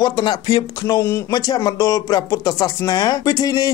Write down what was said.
វឌ្ឍនភាពក្នុងមជ្ឈមណ្ឌលព្រះពុទ្ធសាសនា។ ពិធីនេះ។